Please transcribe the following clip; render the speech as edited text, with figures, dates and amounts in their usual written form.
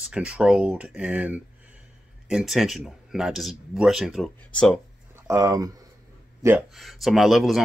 Controlled and intentional, not just rushing through. So, yeah. So my level is